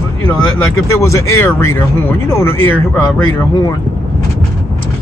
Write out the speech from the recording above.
You know, like if there was an air raider horn, you know what an air raider horn?